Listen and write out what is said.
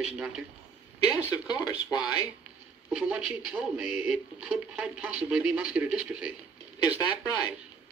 Doctor? Yes, of course. Why? Well, from what she told me, it could quite possibly be muscular dystrophy. Is that right?